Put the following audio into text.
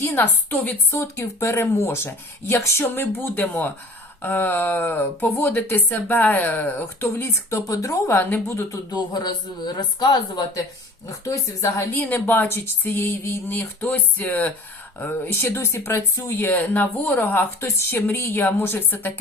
100% переможе. Якщо ми будемо поводити себе хто в ліс, хто по дрова, не буду тут довго розказувати, хтось взагалі не бачить цієї війни, хтось ще досі працює на ворога, хтось ще мріє, може, все-таки.